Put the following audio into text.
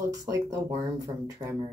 Looks like the worm from Tremors.